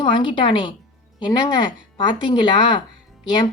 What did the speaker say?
வாங்கிட்டானே. என்னங்க பாத்தீங்களா? என்